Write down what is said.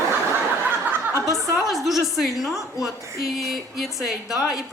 Обоссалась дуже сильно, от, і цей, да, і.